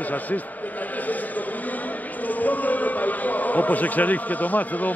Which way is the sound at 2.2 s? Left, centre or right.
Left.